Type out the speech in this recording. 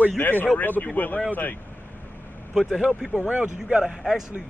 Way you can help other people around you. But to help people around you, you gotta actually